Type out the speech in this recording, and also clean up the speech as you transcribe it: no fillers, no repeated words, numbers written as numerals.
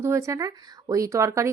হয়েছে না, ওই তরকারি।